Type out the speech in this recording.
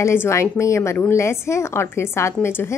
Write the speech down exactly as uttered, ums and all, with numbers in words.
पहले ज्वाइंट में ये मरून लेस है और फिर साथ में जो है।